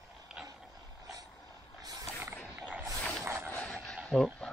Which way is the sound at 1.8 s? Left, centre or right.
Right.